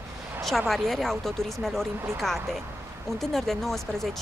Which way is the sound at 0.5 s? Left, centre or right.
Centre.